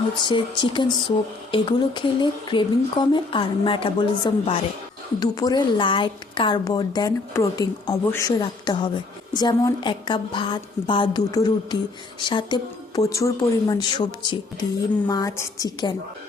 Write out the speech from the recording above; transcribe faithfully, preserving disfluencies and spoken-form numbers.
হচ্ছে chicken soup. এগুলো খেলে ক্রেভিং কমে আর মেটাবলিজম বাড়ে। দুপুরে লাইট কার্ব দেন প্রোটিন অবশ্যই রাখতে হবে, যেমন এক কাপ ভাত বা দুটো রুটি, সাথে প্রচুর পরিমাণ সবজি, ডিম, মাছ, চিকেন।